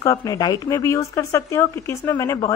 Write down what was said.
को अपने डाइट में भी यूज़ कर सकते हो, क्योंकि इसमें मैंने बहुत